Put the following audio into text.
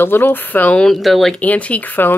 The little phone, the like antique phone.